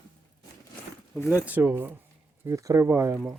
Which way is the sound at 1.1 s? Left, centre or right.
Left.